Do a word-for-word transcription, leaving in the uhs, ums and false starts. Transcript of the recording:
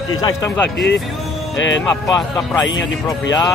E já estamos aqui é, numa parte da prainha de Propriá.